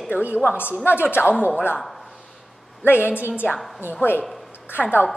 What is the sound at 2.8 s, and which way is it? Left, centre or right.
A woman's voice, left.